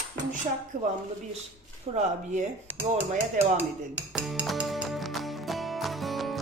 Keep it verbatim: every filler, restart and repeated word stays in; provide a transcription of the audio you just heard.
Yumuşak kıvamlı bir kurabiye yoğurmaya devam edelim.